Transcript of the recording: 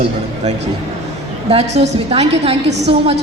Madam, thank you. That's so sweet. Thank you, thank you so much.